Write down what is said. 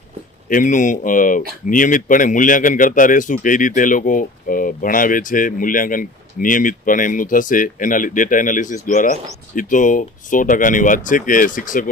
એમનું નિયમિતપણે મૂલ્યાંકન કરતા રહેશું, કઈ રીતે એ લોકો ભણાવે છે, મૂલ્યાંકન નિયમિતપણે એમનું થશે એના ડેટા એનાલિસિસ દ્વારા. એ તો 100 ટકાની વાત છે કે શિક્ષકો.